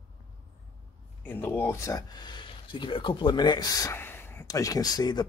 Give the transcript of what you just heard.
in the water. So you give it a couple of minutes. As you can see, the